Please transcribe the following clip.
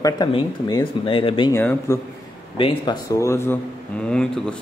Apartamento mesmo, né? Ele é bem amplo, bem espaçoso, muito gostoso.